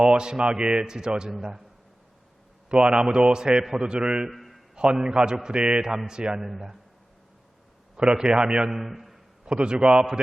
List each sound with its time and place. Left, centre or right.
0.0 s a man's voice: right
2.8 s a man's voice: right
4.4 s a sound: centre
4.7 s a man's voice: centre
8.2 s a man's voice: right